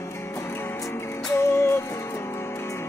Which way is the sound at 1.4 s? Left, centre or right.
Left.